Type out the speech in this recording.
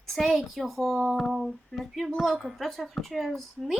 Це як його на півблоку. Просто я хочу з ним.